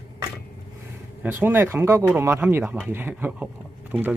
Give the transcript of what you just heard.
그냥 손의 감각으로만 합니다. 막 이래. 농담.